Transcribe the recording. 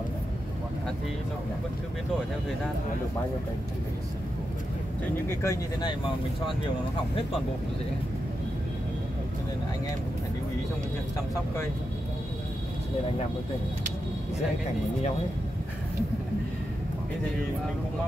À, thì nó cũng vẫn cứ biến đổi theo thời gian. Nó được bao nhiêu cây? Chứ những cái cây như thế này mà mình cho ăn nhiều là nó hỏng hết toàn bộ bộ rễ. Cho nên là anh em cũng phải lưu ý trong cái việc chăm sóc cây. Nên anh làm cái cây rễ cành như nhau hết. Thế thì mình cũng mong.